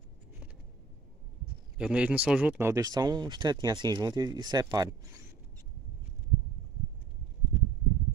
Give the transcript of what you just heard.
Eles não são juntos não, eu deixo só um instantinho assim junto e separo.